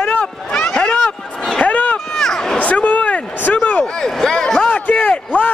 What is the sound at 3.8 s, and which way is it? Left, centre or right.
Speech, centre.